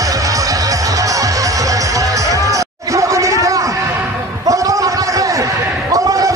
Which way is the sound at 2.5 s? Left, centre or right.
Right.